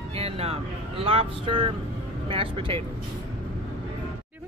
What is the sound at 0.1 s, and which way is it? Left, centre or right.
Speech, right.